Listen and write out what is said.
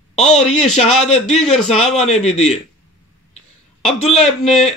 और ये शहादत दीगर सहाबा ने भी दी है। अब्दुल्ला इब्ने